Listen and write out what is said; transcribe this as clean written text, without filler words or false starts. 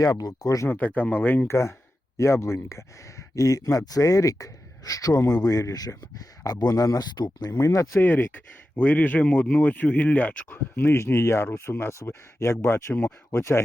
Яблук, кожна така маленька яблунька. І на цей рік, що ми виріжемо, або на наступний, ми на цей рік виріжемо одну оцю гіллячку. Нижній ярус у нас, як бачимо, оця.